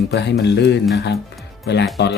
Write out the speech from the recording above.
เพื่อให้มันลื่นนะครับ เวลาตอน